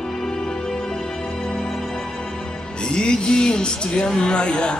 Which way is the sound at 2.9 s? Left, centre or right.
Left.